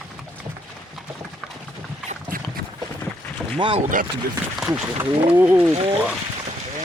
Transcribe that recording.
Мало, де тобі? Сука? Опа.